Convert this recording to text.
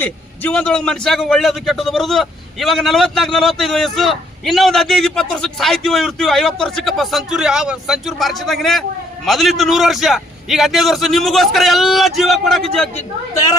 ಜೀವನದೊಳಗೆ ಮನುಷ್ಯಾಗ ಒಳ್ಳೇದು ಕೆಟ್ಟದ್ದು ಬರುದು. ಇವಾಗ 44 45 ವಯಸ್ಸು, ಇನ್ನೂ ಒಂದು 15-20 ವರ್ಷಕ್ಕೆ ಸಾಯ್ತೀವ ಇರ್ತೀವಿ. 50 ವರ್ಷಕ್ಕೆ ಸೆಂಚುರಿ, ಸೆಂಚುರಿ ಬಾರಿಸಿದಂಗೆ ಮೊದಲಿತ್ತು 100 ವರ್ಷ, ಈಗ 15 ವರ್ಷ ನಿಮಗೋಸ್ಕರ ಎಲ್ಲ ಜೀವ ಕೊಡಕ್ಕೆ ತಯಾರ.